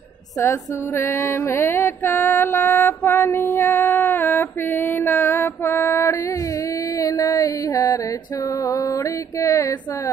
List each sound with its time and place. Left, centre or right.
0.4 s mantra: left
7.0 s a sound: left
8.6 s mantra: left